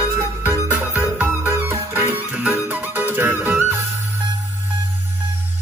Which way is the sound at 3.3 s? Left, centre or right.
Right.